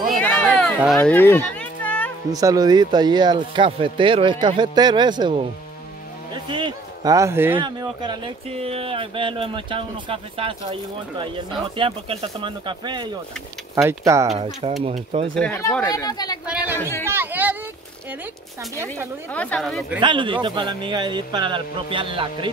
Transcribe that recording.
Ahí. Un saludito allí al cafetero, es cafetero ese, vos. Sí. Ah, sí. Amigo Oscar Alexis, a veces lo hemos echado unos cafezazos ahí juntos, ahí al mismo tiempo que él está tomando café, yo también. Ahí está, estamos entonces. Para la amiga Edith también, saluditos. Saluditos para la amiga Edith, para la propia Lacri.